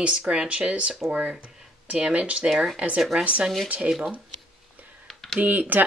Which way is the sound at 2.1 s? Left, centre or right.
Right.